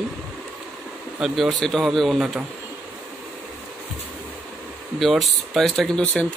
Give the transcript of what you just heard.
আর viewers, এটা হবে ওড়নাটা। ভিউয়ার্স, প্রাইসটা কিন্তু সেম।